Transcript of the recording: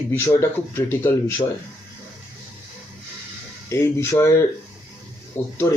বিষয়টা খুব ক্রিটিক্যাল বিষয়। এই বিষয়ের উত্তর।